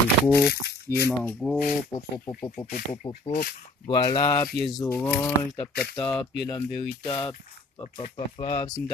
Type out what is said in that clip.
Koko, pye mango, pop, pop, pop, pop, vwala, pye zoranj, tap, tap, tap, pye lanm veritab, pap, pap, pap, pap, si m ta.